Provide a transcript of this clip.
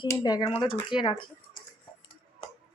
ব্যাগের মধ্যে ঢুকিয়ে রাখি।